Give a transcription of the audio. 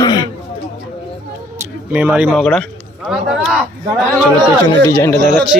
মেমারি মগরা। চলো পেছনের ডিজাইনটা দেখাচ্ছি।